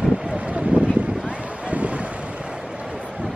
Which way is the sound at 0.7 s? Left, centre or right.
Right.